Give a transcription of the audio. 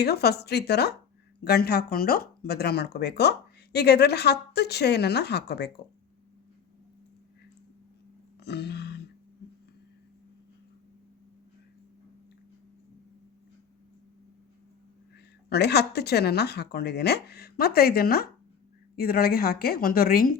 ಈಗ ಫಸ್ಟ್ ಈ ಥರ ಗಂಟು ಹಾಕ್ಕೊಂಡು ಭದ್ರ ಮಾಡ್ಕೋಬೇಕು. ಈಗ ಇದರಲ್ಲಿ 10 ಚೈನನ್ನು ಹಾಕ್ಕೋಬೇಕು. ನೋಡಿ, 10 ಚೈನನ್ನು ಹಾಕ್ಕೊಂಡಿದ್ದೇನೆ. ಮತ್ತು ಇದನ್ನು ಇದರೊಳಗೆ ಹಾಕಿ ಒಂದು ರಿಂಗ್.